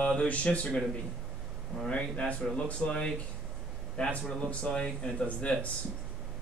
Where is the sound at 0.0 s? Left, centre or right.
Centre.